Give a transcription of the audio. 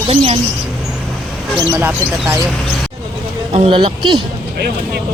Ganyan. Yan, malapit na tayo. Ang lalaki.